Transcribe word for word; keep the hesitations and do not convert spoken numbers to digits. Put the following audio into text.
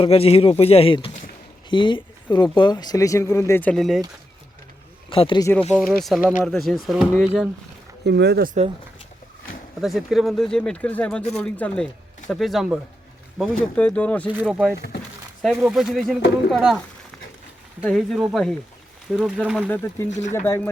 प्रकारची ही रोपं जी आहेत, ही रोपं सिलेक्शन करून द्यायची चाललेली आहेत. खात्रीशी रोपावर सल्ला, मार्गदर्शन, सर्व नियोजन हे मिळत असतं. आता शेतकरी बंधू, जे मेटकरी साहेबांचं लोडिंग चाललं आहे, सफेद जांभळ बघू शकतोय, दोन वर्षाची रोपं आहेत. साहेब, रोपं सिलेक्शन करून काढा. आता हे जे रोप आहे, हे रोप जर म्हटलं तर तीन किलोच्या बॅगमध्ये.